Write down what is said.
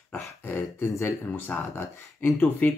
رح تنزل المساعدات. أنتم فيكم.